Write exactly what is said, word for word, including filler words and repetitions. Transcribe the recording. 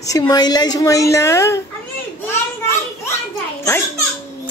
Sumaila Sumaila.